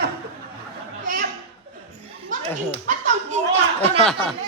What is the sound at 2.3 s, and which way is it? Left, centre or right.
Speech, centre.